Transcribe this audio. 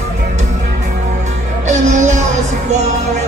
And the lights are far.